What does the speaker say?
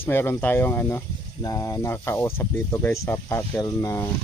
Meron tayong ano na nakausap dito guys sa Pakil na.